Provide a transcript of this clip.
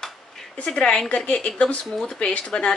इसे ग्राइंड करके एकदम स्मूथ पेस्ट बना।